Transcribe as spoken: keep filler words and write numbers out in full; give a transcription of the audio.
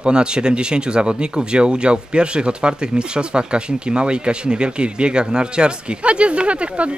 Ponad siedemdziesięciu zawodników wzięło udział w pierwszych otwartych mistrzostwach Kasinki Małej i Kasiny Wielkiej w biegach narciarskich. Choć jest dużo tych